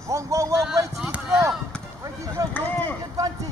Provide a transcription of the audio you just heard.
Whoa, whoa, whoa, wait till he throw. Wait till he throw, don't take advantage.